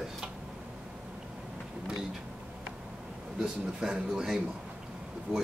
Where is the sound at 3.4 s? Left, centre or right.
Centre.